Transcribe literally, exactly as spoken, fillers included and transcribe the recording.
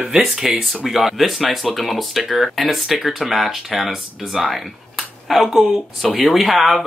For this case, we got this nice looking little sticker and a sticker to match Tana's design. How cool. So here we have